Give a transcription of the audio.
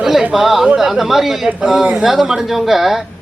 இல்லை, இப்போ அந்த மாதிரி சேதம் அடைஞ்சவங்க.